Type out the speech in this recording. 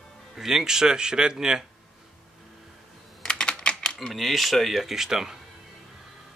Większe, średnie, mniejsze i jakieś tam.